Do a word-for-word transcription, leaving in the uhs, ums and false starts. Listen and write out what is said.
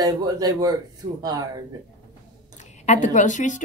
They, they work too hard. At the grocery store?